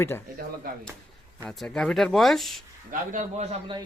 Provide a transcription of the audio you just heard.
এটা হলো গাভী। আচ্ছা, গাভীটার বয়স? গাভীটার বয়স আপনার।